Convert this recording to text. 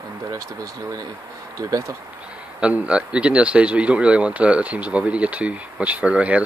And the rest of us really need to do better. And you're getting to a stage where you don't really want the teams above you to get too much further ahead.